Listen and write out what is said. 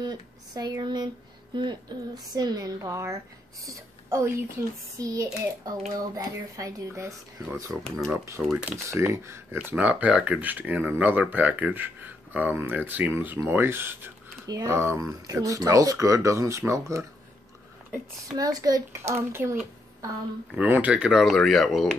Cinnamon bar. Oh, you can see it a little better if I do this. Let's open it up so we can see. It's not packaged in another package. It seems moist. Yeah. It smells good. Doesn't it smell good? It smells good. Can we? We won't take it out of there yet.